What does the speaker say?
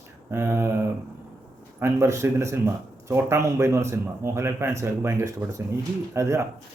Anwar റഷീദിന്റെ cinema ചോട്ടാ മുംബൈ എന്ന് പറഞ്ഞ cinema Mohanlal ഫാൻസുകാർക്ക് ഭയങ്കര ഇഷ്ടപ്പെട്ട സിനിമ. എനിക്ക് അത്.